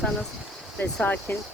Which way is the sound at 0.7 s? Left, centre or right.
Left.